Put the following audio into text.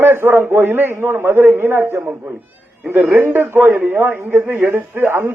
ராமேஸ்வரம் கோயில், இன்னொன்னு மதுரை மீனாட்சி அம்மன் கோயில். இந்த ரெண்டு கோயிலையும் இங்கிருந்து எடுத்து அந்த